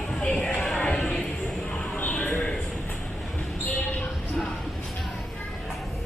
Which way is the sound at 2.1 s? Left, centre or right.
Left.